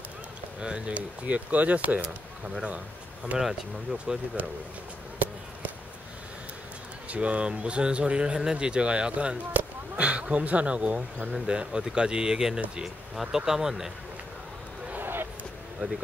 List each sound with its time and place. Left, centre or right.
0.6 s speech: right
0.9 s speech: right
4.4 s speech: right
7.1 s speech: right
9.5 s speech: right; by 13.9 s centre
15.0 s a sound: right
15.8 s speech: right